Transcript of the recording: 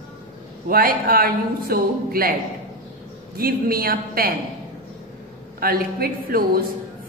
Why are you so glad? Give me a pen. A liquid flows.